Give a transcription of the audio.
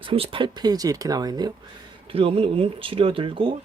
38페이지에 이렇게 나와 있네요. 두려움은 움츠려들고